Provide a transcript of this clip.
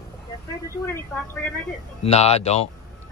Yes, sir. Did you want any sauce for your nuggets? Nah, I don't.